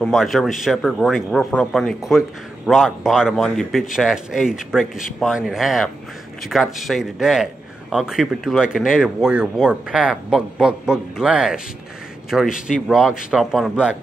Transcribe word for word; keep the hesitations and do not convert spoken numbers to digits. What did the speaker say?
With my German Shepherd running, roughing up on the quick rock bottom on your bitch ass age, break your spine in half. What you got to say to that? I'm creeping through like a native warrior war path, buck, buck, buck, blast. Charlie steep rock, stomp on a black.